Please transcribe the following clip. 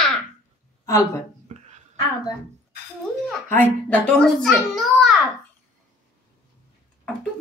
Albã. Albã. Hai, dar tot nu dzãc. A tu.